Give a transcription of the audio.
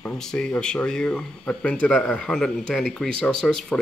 Let me see, I'll show you. I printed at 110 degrees Celsius for